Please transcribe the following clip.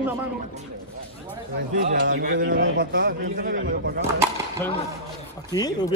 Una mano. Sí, ya no que no para atrás, siempre me vengo yo para acá. Aquí.